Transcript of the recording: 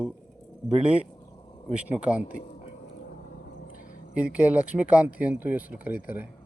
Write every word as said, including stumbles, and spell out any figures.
ಬಿಳಿ ವಿಷ್ಣುಕಾಂತಿ. ಇದಕ್ಕೆ ಲಕ್ಷ್ಮೀಕಾಂತಿ ಅಂತೂ ಹೆಸರು ಕರೀತಾರೆ.